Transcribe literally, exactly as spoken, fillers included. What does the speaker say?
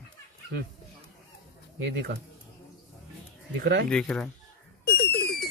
हम्म, ये दिखा, दिख रहा है? दिख रहा है।